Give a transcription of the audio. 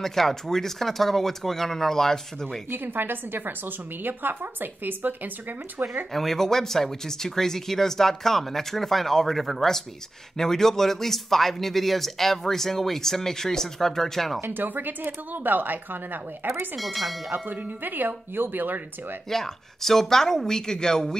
On the Couch, where we just kind of talk about what's going on in our lives for the week. You can find us in different social media platforms like Facebook, Instagram, and Twitter. And we have a website, which is twocrazyketos.com, and that's where you're going to find all of our different recipes. Now, we do upload at least 5 new videos every single week, so make sure you subscribe to our channel. And don't forget to hit the little bell icon, and that way every single time we upload a new video, you'll be alerted to it. Yeah. So about a week ago, we